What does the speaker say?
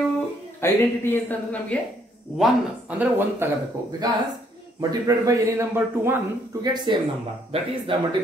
Identity ಅಂತಂದ್ರೆ ನಮಗೆ 1 ಅಂದ್ರೆ 1 ತಗೋಬೇಕು, because multiplied by any number to 1 to get same number. That is the.